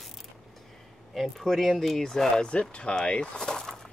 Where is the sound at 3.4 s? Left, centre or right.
Centre.